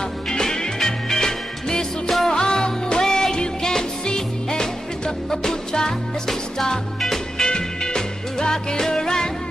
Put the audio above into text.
Mistletoe hung where you can see, every couple tries to stop. Rocking around.